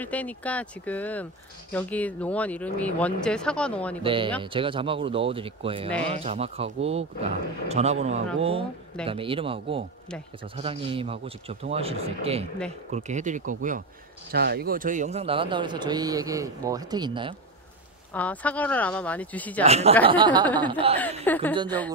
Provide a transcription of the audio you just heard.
때니까 지금 여기 농원 이름이 원재 사과 농원이거든요. 네, 제가 자막으로 넣어드릴 거예요. 네. 자막하고 그다음 전화번호하고 네. 그다음에 이름하고 네. 그래서 사장님하고 직접 통화하실 수 있게 네. 그렇게 해드릴 거고요. 자, 이거 저희 영상 나간다고 해서 저희에게 뭐 혜택이 있나요? 아, 사과를 아마 많이 주시지 않을까. 금전적으로.